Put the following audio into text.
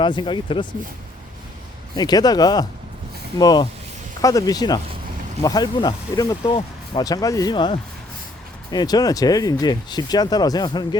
라는 생각이 들었습니다. 게다가 뭐 카드빚이나 뭐 할부나 이런 것도 마찬가지지만, 저는 제일 이제 쉽지 않다라고 생각하는 게.